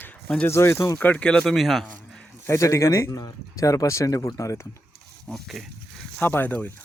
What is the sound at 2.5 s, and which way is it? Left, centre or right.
Speech, left.